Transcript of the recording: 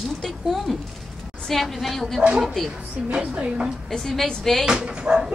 Não tem como. Sempre vem alguém prometer. Esse mês veio, né? Esse mês veio.